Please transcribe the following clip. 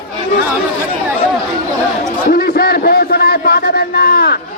পুলিশের প্ররোচনায় পা দেবেন না।